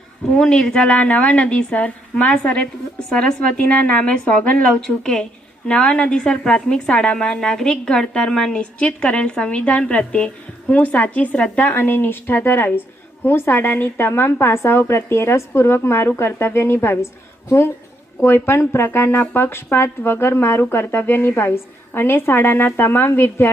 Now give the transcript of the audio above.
હું નિર્જલા નવા નદીસર મા સરસ્વતીના નામે સોગંદ લઉં છું કે નવા નદીસર પ્રાથમિક શાળામાં નાગરિક ઘડતરમાં નિશ્ચિત કરેલ સંવિધાન પ્રત્યે હું સાચી શ્રદ્ધા અને નિષ્ઠા ધરાવીશ. હું શાળાની તમામ પાસાઓ પ્રત્યે રસપૂર્વક મારું કર્તવ્ય નિભાવીશ. હું કોઈપણ પ્રકારના પક્ષપાત વગર મારું કર્તવ્ય નિભાવીશ અને શાળાના તમામ વિદ્યાર્થીઓ.